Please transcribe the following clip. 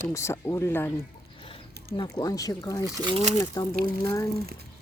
Ug sa ulan. Nakuan siya, guys, oh, natabunan.